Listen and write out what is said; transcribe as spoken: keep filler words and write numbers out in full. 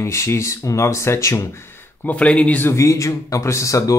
M X um nove sete um. Como eu falei no início do vídeo, é um processador